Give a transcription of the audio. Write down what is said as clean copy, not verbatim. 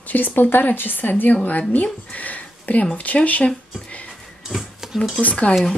Через 1,5 часа делаю обмин прямо в чаше. Выпускаю.